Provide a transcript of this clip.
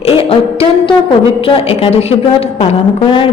এই অত্যন্ত পবিত্ৰ একাদশী ব্ৰত পালন কৰাৰ।